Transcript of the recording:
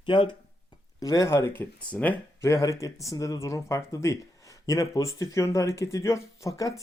Geldik R hareketlisine. R hareketlisinde de durum farklı değil. Yine pozitif yönde hareket ediyor fakat